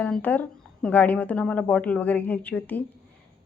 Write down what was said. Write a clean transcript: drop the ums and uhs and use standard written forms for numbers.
नंतर गाडीमधून आम्हाला बॉटल वगैरे घ्यायची होती.